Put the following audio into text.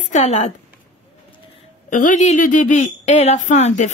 Escalade. Relie le début et la fin des.